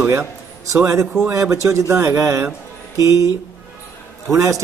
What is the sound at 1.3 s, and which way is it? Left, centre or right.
A man's voice, right.